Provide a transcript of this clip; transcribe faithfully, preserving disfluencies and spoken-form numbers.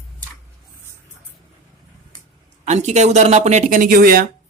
आणखी काही उदाहरण आपण या ठिकाणी घेऊया.